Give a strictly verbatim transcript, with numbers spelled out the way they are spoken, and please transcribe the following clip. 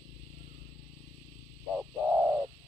(no speech)